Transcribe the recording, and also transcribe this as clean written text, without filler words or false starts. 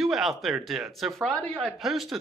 You out there did. So Friday I posted